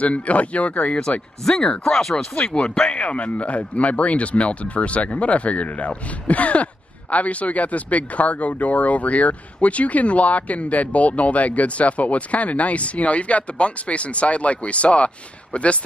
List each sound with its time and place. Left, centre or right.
0.0 s speech: left
1.5 s speech: left
2.3 s speech: left